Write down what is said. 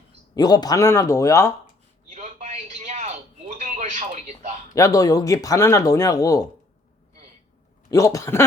이거 바나나 너야? 이럴 바엔 그냥 모든 걸 사버리겠다. 야, 너 여기 바나나 너냐고. 응. 이거 바나나.